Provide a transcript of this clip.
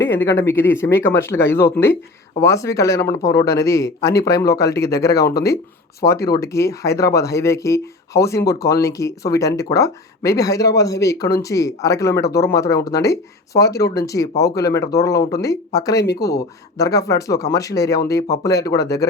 ఎందుకంటే మీకు ఇది సెమీ కమర్షియల్గా యూజ్ అవుతుంది. వాసవి కళ్యాణ మండపం రోడ్ అనేది అన్ని ప్రైమ్ లొకాలిటీకి దగ్గరగా ఉంటుంది. స్వాతి రోడ్డుకి, హైదరాబాద్ హైవేకి, హౌసింగ్ బోర్డ్ కాలనీకి, సో వీటన్నిటి కూడా మేబీ హైదరాబాద్ హైవే ఇక్కడ నుంచి అర కిలోమీటర్ దూరం మాత్రమే ఉంటుందండి. స్వాతి రోడ్ నుంచి పావు కిలోమీటర్ దూరంలో ఉంటుంది. పక్కనే మీకు దర్గా ఫ్లాట్స్లో కమర్షియల్ ఏరియా ఉంది. పప్పుల యార్డ్ కూడా దగ్గర.